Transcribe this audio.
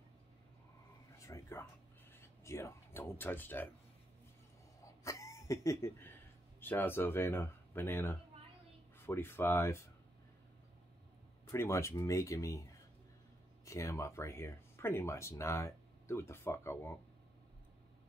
That's right, girl. Get him. Don't touch that. Shout out to Havana Banana 45. Pretty much making me cam up right here. Pretty much not. Do what the fuck I want.